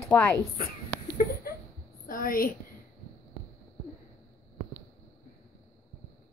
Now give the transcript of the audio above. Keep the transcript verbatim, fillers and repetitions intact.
Twice. Sorry.